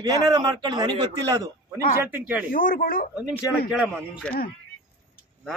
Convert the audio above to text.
ಏನಾರ ಮಾಡ್ಕೊಳ್ಳಿ, ನನಗೆ ಗೊತ್ತಿಲ್ಲ ಅದು. ಒಂದ್ ನಿಮಿಷ ಹೇಳ್ತೀನಿ ಕೇಳಿ. ಇವ್ರುಗಳು ಒಂದ್ ನಿಮಿಷ ಹೇಳಕ್ ಕೇಳಮ್ಮ, ಒಂದ್ ನಿಮಿಷ.